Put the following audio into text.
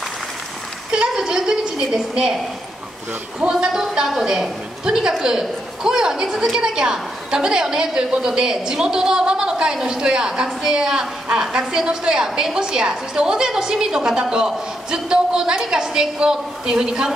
9月19日にですね、法案が通った後で、とにかく声を上げ続けなきゃダメだよねということで、地元のママの会の人や学生の人や弁護士や、そして大勢の市民の方とずっとこう何かしていこうっていうふうに考